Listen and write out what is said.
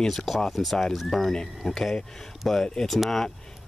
Means the cloth inside is burning, okay? But it's not.